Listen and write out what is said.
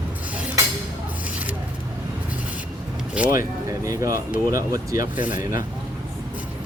โอ้ยแค่นี้ก็รู้แล้วว่าเจี๊ยบแค่ไหนนะ